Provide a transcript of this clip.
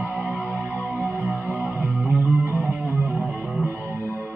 (no speech)